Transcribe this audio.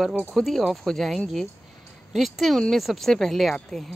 वो खुद ही ऑफ हो जाएंगे। रिश्ते उनमें सबसे पहले आते हैं।